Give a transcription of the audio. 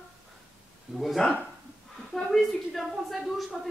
Le voisin? Bah oui, celui qui vient prendre sa douche quand